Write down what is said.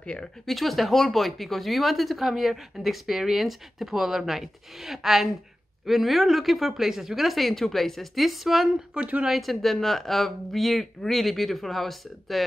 Here, which was the whole point, because we wanted to come here and experience the polar night. And when we were looking for places, we're gonna stay in two places. This one for 2 nights and then a really, really beautiful house the